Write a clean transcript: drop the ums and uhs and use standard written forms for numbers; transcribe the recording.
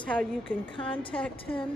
How you can contact him.